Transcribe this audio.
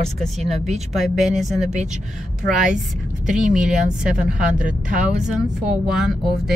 Casino Beach by Benny's on the Beach. Price 3,700,000 for one of the